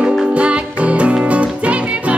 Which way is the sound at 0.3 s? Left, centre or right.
Right.